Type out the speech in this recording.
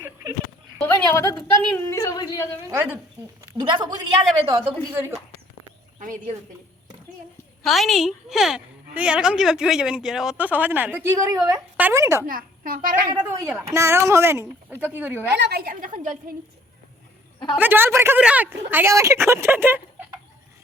হবে নি, আমাদের দুটা নি সবুজ লিয়া যাবে। ওই দুটা সবুজ লিয়া যাবে তো, তবু কি করি? আমি এদিকে ধরতে। হয়নি। হ্যাঁ, তুই এরকম কি ভাবছি হয়ে যাবে নাকি? অত সহজ না রে। তো কি করি হবে? পারবো নি তো? না, হ্যাঁ, পারবে। এটা তো হয়ে গেল। না, এরকম হবে নি। ওই তো কি করি হবে? হ্যালো গাইস, আমি তখন জল খেয়ে নিচ্ছি। ওকে জল পরে খাবো, রাখ, আগে আমাকে করতে দে।